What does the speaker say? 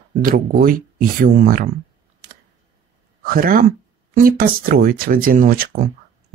другой юмором. Храм не построить в одиночку.